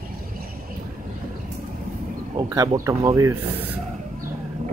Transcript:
Och här bortom har vi.